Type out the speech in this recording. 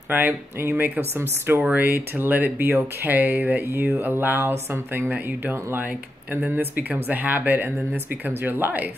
Right? And you make up some story to let it be okay that you allow something that you don't like. And then this becomes a habit, and then this becomes your life.